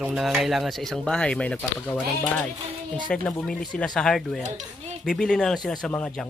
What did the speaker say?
Nangangailangan sa isang bahay, may nagpapagawa ng bahay. Instead na bumili sila sa hardware, bibili na lang sila sa mga junk.